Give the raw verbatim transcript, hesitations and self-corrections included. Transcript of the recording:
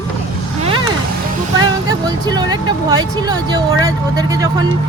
হ্যাঁ, কুপাই আমাকে বলছিল ওর একটা ভয় ছিল যে ওরা ওদেরকে যখন।